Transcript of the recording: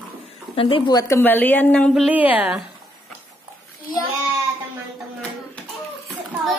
Nanti buat kembalian yang beli ya. Iya, teman-teman.